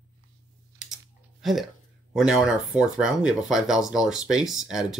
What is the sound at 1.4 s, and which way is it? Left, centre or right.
Speech, centre.